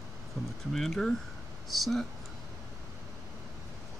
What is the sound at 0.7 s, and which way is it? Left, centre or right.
Speech, centre.